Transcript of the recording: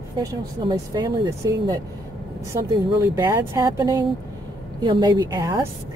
Professional, somebody's family that's seeing that something really bad's happening, maybe ask.